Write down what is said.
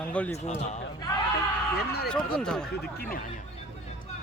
안 걸리고 옛날에 조금 작아. 그 느낌이 아니야.